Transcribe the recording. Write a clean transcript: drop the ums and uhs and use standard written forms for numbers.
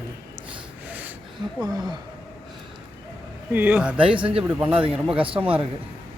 ஐயோ. தயவு செஞ்சு இப்படி பண்ணாதீங்க, ரொம்ப கஷ்டமாக இருக்குது.